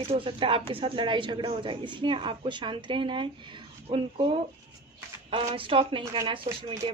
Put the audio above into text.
तो हो सकता है आपके साथ लड़ाई झगड़ा हो जाए, इसलिए आपको शांत रहना है, उनको स्टॉक नहीं करना है सोशल मीडिया।